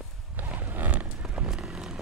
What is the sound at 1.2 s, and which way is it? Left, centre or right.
Vehicle, centre.